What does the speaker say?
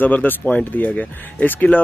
ज़बरदस्त पॉइंट दिया गया। इसके अलावा।